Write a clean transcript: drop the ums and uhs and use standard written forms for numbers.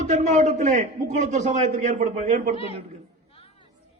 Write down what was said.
தென் மாவட்டத்திலே முக்குலத்தோர் சமுதாயத்திற்கு ஏற்படுத்த.